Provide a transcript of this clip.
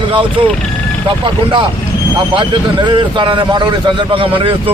కావచ్చు, తప్పకుండా ఆ బాధ్యత నెరవేరుస్తాననే మాట కూడా ఈ సందర్భంగా మనవిస్తూ.